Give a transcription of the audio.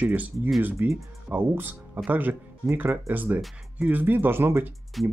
Через USB, AUX, а также microSD. USB должно быть не